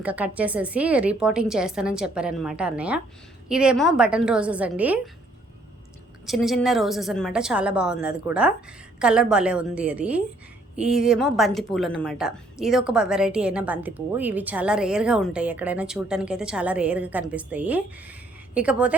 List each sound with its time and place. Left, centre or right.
0.0 s a woman's voice: centre
6.2 s a woman's voice: centre